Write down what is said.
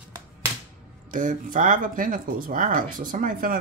The Five of Pentacles. Wow. So somebody feeling